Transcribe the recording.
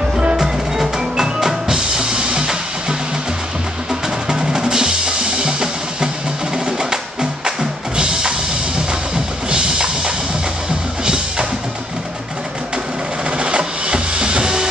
(no speech)